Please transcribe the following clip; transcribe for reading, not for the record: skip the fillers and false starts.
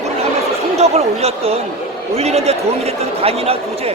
하면서 성적을 올리는 데 도움이 됐던 강의나 교재.